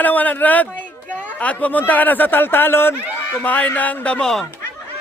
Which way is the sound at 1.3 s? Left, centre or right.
Left.